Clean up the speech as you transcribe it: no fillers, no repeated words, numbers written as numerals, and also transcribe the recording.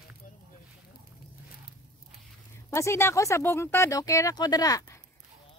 Masig na ako sa bungtod, okay ra ko dira.